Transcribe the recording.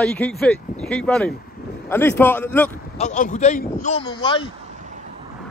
You keep fit, you keep running. And this part, look, Uncle Dean, Norman Way.